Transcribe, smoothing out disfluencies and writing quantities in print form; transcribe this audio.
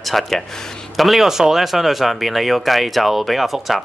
嘅。咁呢個數咧，相對上邊你要計就比較複雜。